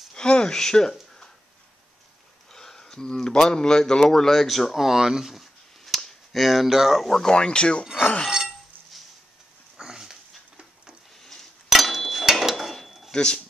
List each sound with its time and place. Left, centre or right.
0.1 s a sound: left
2.5 s speech: centre
7.1 s speech: centre
7.3 s speech: left
8.3 s a sound: centre
9.8 s dog: centre
11.1 s a sound: centre
12.8 s cutlery: centre
13.1 s speech: left